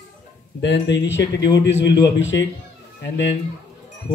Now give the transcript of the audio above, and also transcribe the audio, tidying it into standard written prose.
Then the initiated devotees will do Abhishek, and then.